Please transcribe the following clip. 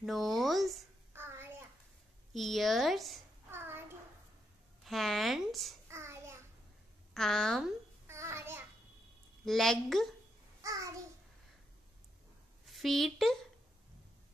Nose, ears, hands, arm, leg, feet.